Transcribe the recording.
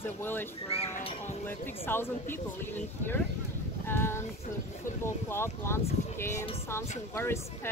The village where only 6,000 people living here, and the football club once became something very special.